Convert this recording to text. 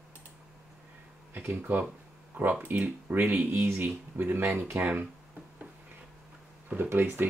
I can crop really easy with the ManyCam for the PlayStation.